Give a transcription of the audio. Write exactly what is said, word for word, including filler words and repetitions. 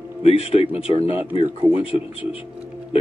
These statements are not mere coincidences.